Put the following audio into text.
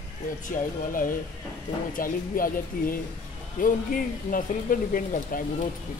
कोई अच्छी हाइट वाला है तो वो 40 भी आ जाती है। ये उनकी नस्ल पे डिपेंड करता है, ग्रोथ पे।